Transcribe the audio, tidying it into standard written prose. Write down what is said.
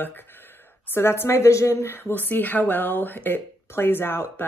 So that's my vision. We'll see how well it plays out, but.